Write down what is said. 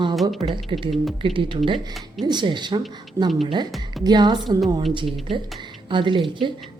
മാവ് ഇവിടെ കിട്ടിയിട്ടുണ്ട്. ഇതിന് ശേഷം നമ്മൾ ഗ്യാസ് ഒന്ന് ഓൺ ചെയ്ത് അതിലേക്ക്